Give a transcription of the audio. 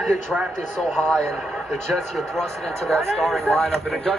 Get drafted so high, and the Jets, you're thrusting into that starting lineup, and it doesn't.